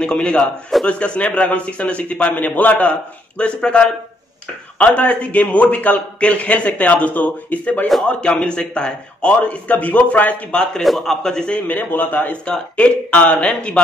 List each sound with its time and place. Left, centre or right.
0.0 s a man's voice: centre
8.0 s a man's voice: left
10.5 s a man's voice: centre
11.6 s a man's voice: left